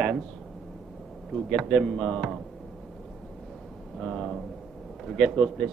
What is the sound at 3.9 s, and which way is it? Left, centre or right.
A man's voice, centre.